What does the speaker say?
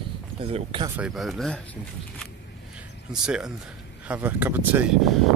There's a little cafe boat there. It's interesting. And sit and have a cup of tea.